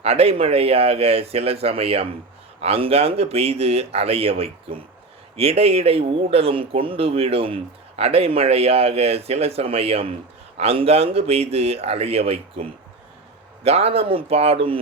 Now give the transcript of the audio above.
அடைமழையாக சில சமயம் ஆங்காங்கு பெய்து அலைய வைக்கும். இடையிடை ஊடலும் கொண்டு விடும் அடைமழையாக சில சமயம் ஆங்காங்கு பெய்து அலைய வைக்கும். கானமும் பாடும்.